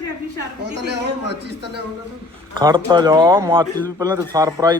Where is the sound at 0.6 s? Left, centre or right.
Right.